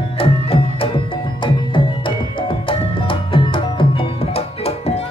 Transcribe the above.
(no speech)